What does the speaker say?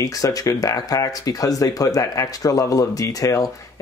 Such good backpacks because they put that extra level of detail.